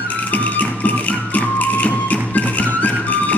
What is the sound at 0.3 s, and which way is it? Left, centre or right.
Music, left.